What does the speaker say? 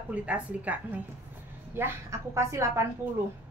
Kulit asli Kak nih. Ya, aku kasih 80.